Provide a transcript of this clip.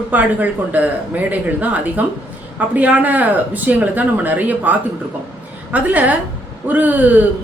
கோட்பாடுகள் கொண்ட மேடைகள் தான் அதிகம். அப்படியான விஷயங்களை தான் நம்ம நிறைய பார்த்துக்கிட்டு இருக்கோம். அதில் ஒரு